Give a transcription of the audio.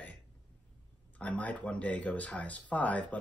I might one day go as high as 5, but